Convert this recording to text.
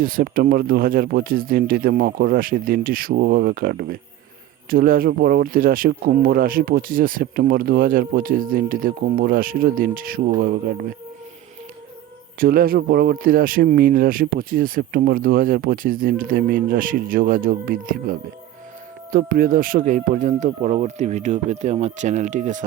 September 2025 দিনটিতে মকর রাশির দিনটি শুভভাবে কাটবে। চলে আসবো পরবর্তী রাশি কুম্ভ রাশি। 25শে সেপ্টেম্বর 2025 দিনটিতে কুম্ভ রাশিরও দিনটি শুভভাবে কাটবে। চলে আসবো পরবর্তী রাশি মীন রাশি। 25শে সেপ্টেম্বর 2025 দিনটিতে মীন রাশির যোগাযোগ বৃদ্ধি পাবে। তো প্রিয় দর্শক, এই পর্যন্ত। পরবর্তী ভিডিও পেতে আমার চ্যানেলটিকে।